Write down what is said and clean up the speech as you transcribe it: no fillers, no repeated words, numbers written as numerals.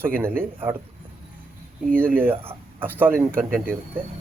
ಹಾಸುಗೆನಲ್ಲಿ ಇದರಲ್ಲಿ ಅಸ್ತಾಲಿನ್ ಕಂಟೆಂಟ್ ಇರುತ್ತೆ.